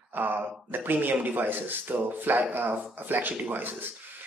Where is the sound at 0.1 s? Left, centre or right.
Right.